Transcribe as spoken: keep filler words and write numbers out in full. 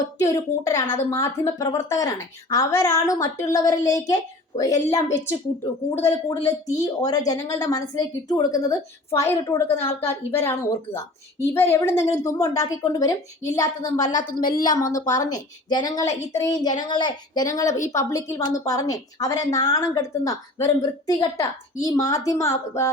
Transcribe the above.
ഒറ്റ ഒരു കൂട്ടരാണ്, അത് മാധ്യമ പ്രവർത്തകരാണ്. അവരാണ് മറ്റുള്ളവരിലേക്ക് എല്ലാം വെച്ച് കൂടുതൽ കൂടുതൽ തീ ഓരോ ജനങ്ങളുടെ മനസ്സിലേക്ക് ഇട്ടു കൊടുക്കുന്നത്, ഫയർ ഇട്ട് കൊടുക്കുന്ന ആൾക്കാർ ഇവരാണ്. ഓർക്കുക, ഇവരെവിടുന്നെങ്കിലും തുമ്പുണ്ടാക്കിക്കൊണ്ട് വരും. ഇല്ലാത്തതും വല്ലാത്തതും എല്ലാം വന്ന് പറഞ്ഞ് ജനങ്ങളെ, ഇത്രയും ജനങ്ങളെ ജനങ്ങളെ ഈ പബ്ലിക്കിൽ വന്ന് പറഞ്ഞ് അവരെ നാണം കെടുത്തുന്ന വെറും വൃത്തികെട്ട ഈ മാധ്യമ.